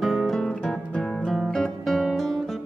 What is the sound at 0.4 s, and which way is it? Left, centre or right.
Guitar, centre.